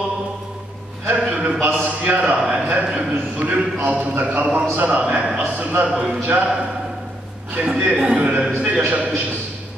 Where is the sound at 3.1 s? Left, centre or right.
Right.